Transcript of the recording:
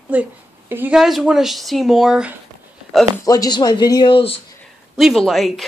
Like, if you guys want to see more of, like, just my videos, leave a like.